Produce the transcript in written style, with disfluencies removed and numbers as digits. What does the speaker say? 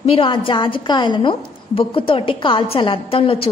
మీరు ఆ జాజికాయలను బొక్కుతోటి కాల్చాలి అద్దంలో.